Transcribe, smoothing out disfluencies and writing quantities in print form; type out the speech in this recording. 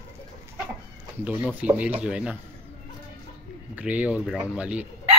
दोनों फीमेल जो है ना, ग्रे और ब्राउन वाली।